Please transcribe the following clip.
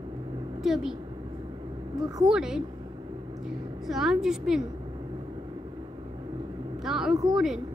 to be recorded. So I've just been not recording.